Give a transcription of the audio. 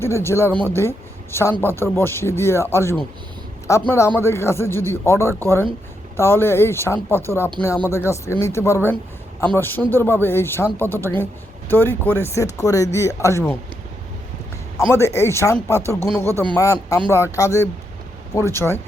জেলার মধ্যে শান পাথর বসিয়ে দিয়ে আসবো। আপনারা আমাদের কাছে যদি অর্ডার করেন তাহলে এই শান পাথর আপনি আমাদের কাছ থেকে নিতে পারবেন। আমরা সুন্দরভাবে এই শান পাথরটাকে তৈরি করে সেট করে দিয়ে আসব। আমাদের এই শান পাথর গুণগত মান আমরা কাজে পরিচয়।